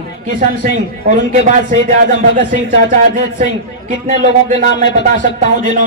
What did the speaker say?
किशन सिंह और उनके बाद शहीद आजम भगत सिंह, चाचा अजीत सिंह। कितने लोगों के नाम मैं बता सकता हूं जिन्होंने।